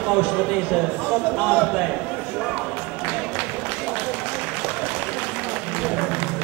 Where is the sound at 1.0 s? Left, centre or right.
Left.